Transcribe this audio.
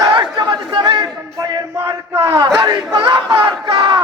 জামায়াতে ইসলামী। ভাইয়ের মার্কা। দাঁড়িপাল্লা মার্কা।